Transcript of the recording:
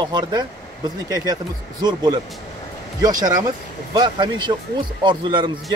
Bahorda bizning kayfiyatimiz zo'r bo'lib yosharamiz va hamisha o'z orzularimizga.